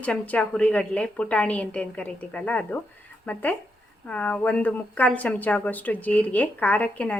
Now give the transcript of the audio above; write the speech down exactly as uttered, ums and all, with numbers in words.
ಚಮಚ ಹುರಿಗಡಲೆ, ಪುಟಾಣಿ ಅಂತ ಏನು ಕರಿತೀವಲ್ಲ ಅದು, ಮತ್ತು ಒಂದು ಮುಕ್ಕಾಲು ಚಮಚ ಆಗೋಷ್ಟು ಜೀರಿಗೆ. ಖಾರಕ್ಕೆ ನಾನು.